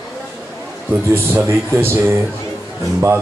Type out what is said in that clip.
तो जिस सलीके से।